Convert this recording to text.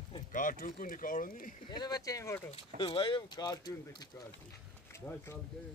Cartoon को निकालो नहीं। ये बच्चे हैं फोटो। भाई कार्टून देखिए, कार्टून 2.5 साल के।